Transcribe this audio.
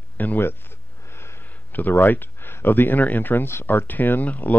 in width. To the right of the inner entrance are 10 low